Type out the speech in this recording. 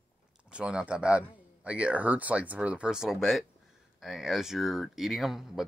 It's really not that bad. Like, it hurts like for the first little bit as you're eating them, but